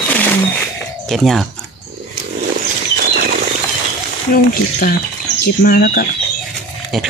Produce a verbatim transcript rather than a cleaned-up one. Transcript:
เก็บยาก ลุงกี่กาบเก็บมาแล้วก็ เด็ด